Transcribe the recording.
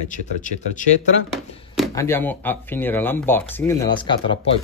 Eccetera eccetera eccetera. Andiamo a finire l'unboxing. Nella scatola poi.